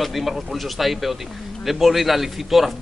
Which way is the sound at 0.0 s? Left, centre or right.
Centre.